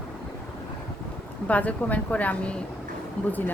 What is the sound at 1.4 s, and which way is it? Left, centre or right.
Speech, left.